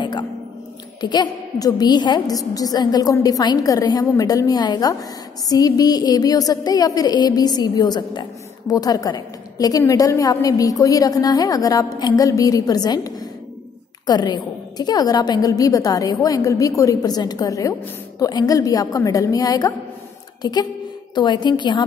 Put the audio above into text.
आएगा। ठीक है, जो बी है, जिस एंगल को हम डिफाइन कर रहे हैं वो मिडल में आएगा। CBAB हो सकता है या फिर ABCB हो सकता है, both are correct, लेकिन मिडल में आपने बी को ही रखना है अगर आप angle B represent कर रहे हो। ठीक है, अगर आप एंगल बी बता रहे हो, एंगल बी को रिप्रेजेंट कर रहे हो, तो एंगल बी आपका मिडल में आएगा। ठीक है, तो I think यहाँ।